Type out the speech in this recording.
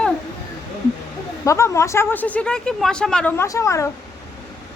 বাবা মশা বসেছিল কি? মশা মারো, মশা মারো।